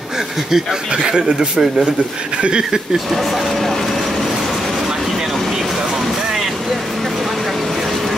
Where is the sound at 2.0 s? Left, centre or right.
Right.